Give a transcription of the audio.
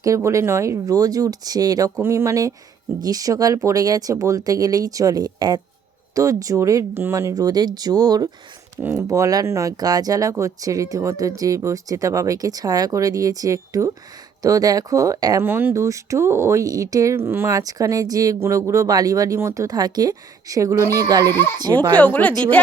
বলে নয়, রোজ উঠছে এরকমই, মানে গ্রীষ্মকাল পড়ে গেছে বলতে গেলেই চলে। এত জোরে মানে রোদের জোর বলার নয়, গা জ্বালা করছে রীতিমতো যে বসছে। তা বাবাইকে ছায়া করে দিয়েছি একটু। তো দেখো এমন দুষ্টু, ওই ইটের মাঝখানে যে গুঁড়ো গুঁড়ো বালি বালি মতো থাকে সেগুলো নিয়ে গালে দিচ্ছে। মুখে ওগুলো দিতে।